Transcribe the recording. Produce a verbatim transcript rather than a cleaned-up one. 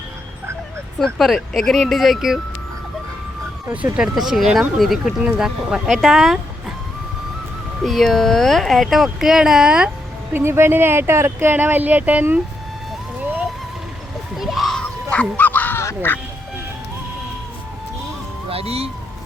Super. എങ്ങനെയുണ്ട് ചോദിക്കൂ. ഷൂട്ടെടുത്ത ക്ഷീണം നിധിക്കുട്ടിന് ഇതാ. ഏട്ടാ, അയ്യോ ഏട്ട ഒക്കുകയാണ്. കുഞ്ഞു പെണ്ണിനെ ഏട്ട ഉറക്കുകയാണ് വലിയേട്ടൻ.